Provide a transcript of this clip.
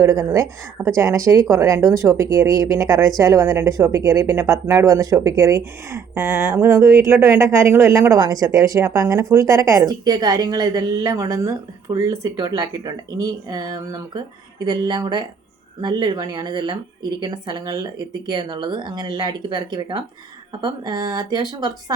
എടുക്കുന്നത്. അപ്പോൾ ചങ്ങനാശ്ശേരി 2-3 ഷോപ്പിൽ കയറി, പിന്നെ കറുകച്ചാൽ വന്ന് 2 ഷോപ്പിൽ കയറി, പിന്നെ പത്തനാട് വന്ന് ഷോപ്പിൽ കയറി. നമുക്ക് വീട്ടിലോട്ട് വേണ്ട കാര്യങ്ങളും എല്ലാം കൂടെ വാങ്ങിച്ചു അത്യാവശ്യം. അപ്പോൾ അങ്ങനെ ഫുൾ തിരക്കായിരുന്നു. സ്റ്റിക്ക് കാര്യങ്ങൾ ഇതെല്ലാം കൊണ്ടുവന്ന് ഫുള്ള് സിറ്റൗട്ടിലാക്കിയിട്ടുണ്ട്. ഇനി നമുക്ക് ഇതെല്ലാം കൂടെ നല്ലൊരു പണിയാണ് ഇതെല്ലാം ഇരിക്കേണ്ട സ്ഥലങ്ങളിൽ എത്തിക്കുക എന്നുള്ളത്. അങ്ങനെ എല്ലാം അടുക്കി പെറുക്കി വെക്കണം. അപ്പം അത്യാവശ്യം കുറച്ച്.